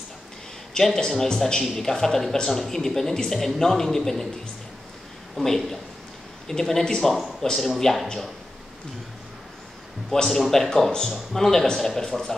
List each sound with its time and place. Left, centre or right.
0.7 s speech: centre
5.3 s speech: centre
10.1 s speech: centre
10.7 s speech: centre